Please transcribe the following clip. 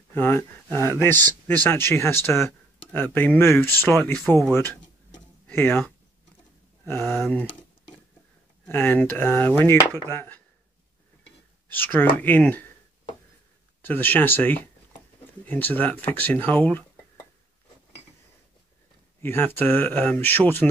Right, this actually has to be moved slightly forward here, and when you put that screw in to the chassis, into that fixing hole, you have to shorten